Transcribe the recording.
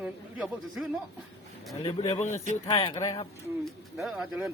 เลี้ยวเบิ่งซื่อๆ เนาะ เหลียวเบิ่งซื่อๆ ถ่ายก็ได้ครับ เด้อ เจริญ